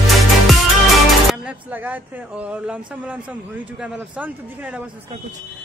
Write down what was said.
Time lapse लगाए थे और लमसम लमसम हो ही चुका है, मतलब सन तो दिख रहा है, बस उसका कुछ।